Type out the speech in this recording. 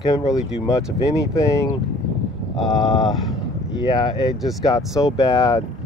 Couldn't really do much of anything. Yeah, it just got so bad.